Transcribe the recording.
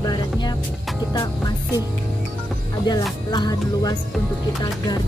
Ibaratnya kita masih adalah lahan luas untuk kita.